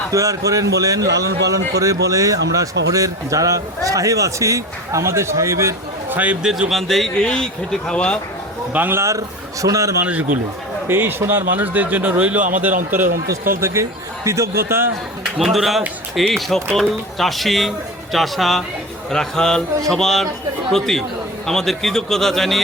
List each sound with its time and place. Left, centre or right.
0.1 s a man's voice: right
6.1 s a man's voice: right
6.4 s a man's voice: centre
8.7 s a man's voice: right
9.0 s a man's voice: right
10.0 s a man's voice: right
10.8 s a man's voice: right
13.3 s a man's voice: right
15.4 s a man's voice: centre